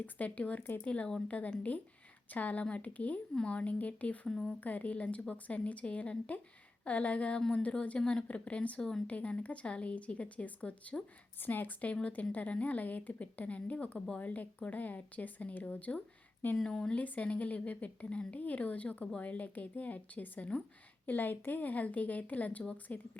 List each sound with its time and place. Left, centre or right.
0.0 s speech: left
4.3 s speech: centre
4.6 s speech: left
8.8 s speech: centre
9.0 s speech: left
16.6 s speech: centre
17.0 s speech: left